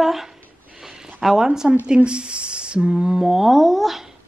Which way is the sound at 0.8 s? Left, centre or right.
Centre.